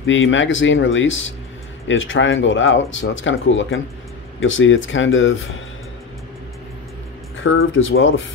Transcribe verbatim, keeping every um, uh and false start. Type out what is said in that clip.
The magazine release is triangled out, so that's kind of cool looking. You'll see it's kind of curved as well to